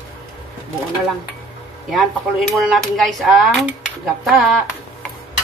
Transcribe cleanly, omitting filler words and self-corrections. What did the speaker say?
Buo na lang. Yan, pakuluin muna natin guys ang gata.